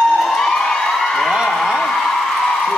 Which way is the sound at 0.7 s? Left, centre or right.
Centre.